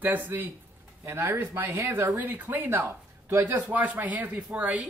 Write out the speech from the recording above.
Destiny and Iris, my hands are really clean now. Do I just wash my hands before I eat?